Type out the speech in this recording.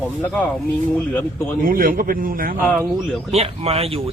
ผมแล้วก็มีงูเหลือมอีกตัวหนึง งูเหลือมก็เป็นงูน้ำ งูเหลือมเนี้ยมาอยู่